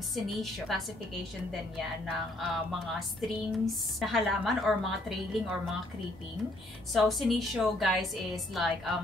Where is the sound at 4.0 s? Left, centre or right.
Centre.